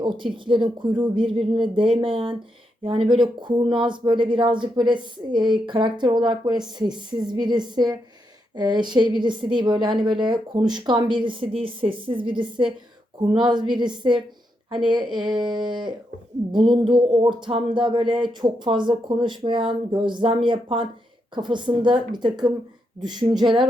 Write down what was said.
O tilkilerin kuyruğu birbirine değmeyen, yani böyle kurnaz, böyle birazcık böyle karakter olarak böyle sessiz birisi, şey birisi değil, böyle hani böyle konuşkan birisi değil, sessiz birisi, kurnaz birisi. Hani bulunduğu ortamda böyle çok fazla konuşmayan, gözlem yapan, kafasında bir takım düşünceler.